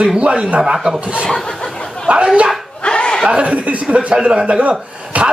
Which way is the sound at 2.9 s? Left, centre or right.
Left.